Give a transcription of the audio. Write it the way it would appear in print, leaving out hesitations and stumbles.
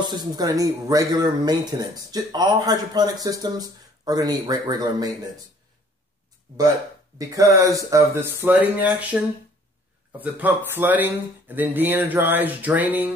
System's going to need regular maintenance. Just all hydroponic systems are going to need regular maintenance. But because of this flooding action, of the pump flooding and then deenergized, draining,